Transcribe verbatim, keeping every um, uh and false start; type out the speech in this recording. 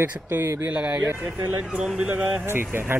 देख सकते हो ये भी लगाया गया। ये टेल लाइट क्रोम भी लगाया है। ठीक है।